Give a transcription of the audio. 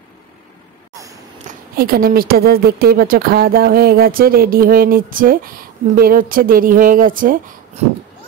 এখানে মিস্টার দাস দেখতেই পাচ্ছ খাওয়া দাওয়া হয়ে গেছে, রেডি হয়ে নিচ্ছে, বেরোচ্ছে, দেরি হয়ে গেছে।